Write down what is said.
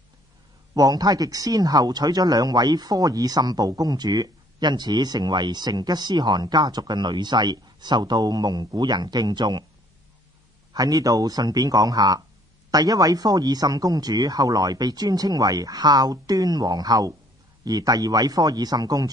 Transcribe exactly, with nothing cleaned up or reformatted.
皇太極先後娶咗兩位科爾沁部公主，因此成為成吉思汗家族嘅女婿，受到蒙古人敬重。喺呢度順便講下，第一位科爾沁公主後來被尊稱為孝端皇后，而第二位科爾沁公主。